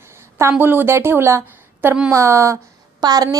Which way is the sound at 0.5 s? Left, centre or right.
Right.